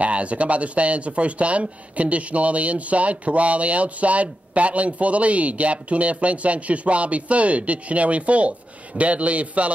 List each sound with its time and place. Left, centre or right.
0.0 s speech: right